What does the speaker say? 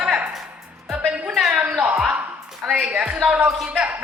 แบบ เออเป็นผู้นำเหรอ อะไรอย่างเงี้ยคือเราคิดแบบ